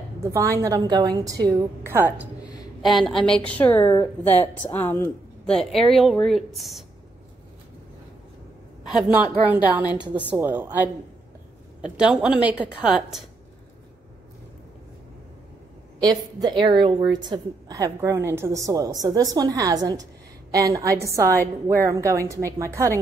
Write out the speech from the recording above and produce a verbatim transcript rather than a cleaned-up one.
The vine that I'm going to cut, and I make sure that um, the aerial roots have not grown down into the soil. I, I don't want to make a cut if the aerial roots have, have grown into the soil. So this one hasn't, and I decide where I'm going to make my cutting.